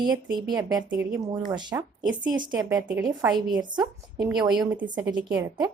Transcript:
3A 3B ಅಭ್ಯರ್ಥಿಗಳಿಗೆ 3 ವರ್ಷ, SC ST ಅಭ್ಯರ್ಥಿಗಳಿಗೆ 5 ಇಯರ್ಸು ನಿಮಗೆ ವಯೋಮಿತಿ ಸಡಿಲಿಕೆ ಇರುತ್ತೆ.